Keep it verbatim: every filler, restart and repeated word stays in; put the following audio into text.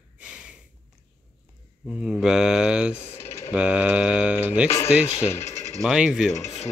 Best, best. Next station, Mineville.